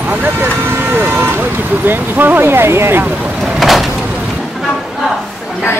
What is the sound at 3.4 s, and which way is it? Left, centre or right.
Vehicle, centre.